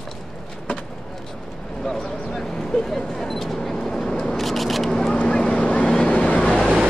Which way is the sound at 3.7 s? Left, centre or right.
Centre.